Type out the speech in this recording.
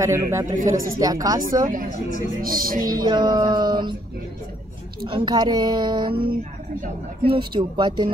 Care lumea preferă să stea acasă și în care, nu știu, poate.